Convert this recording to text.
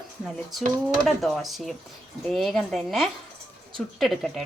നല്ല ചൂട ദോശയും വേഗം തന്നെ ചുട്ടെടുക്കട്ടെ.